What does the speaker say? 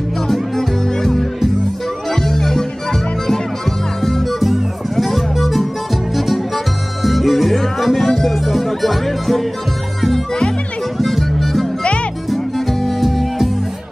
Y directamente hasta Tacoaleche.